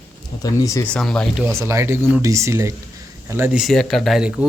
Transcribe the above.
তার নিচে সান লাইটও আছে, লাইটে কোনো ডিসি লাইট এলা দিছি একটা ডাইরেক্ট।